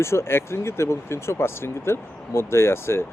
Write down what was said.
201 ringgit এবং 305 রিঙ্গিতের মধ্যেই আছে।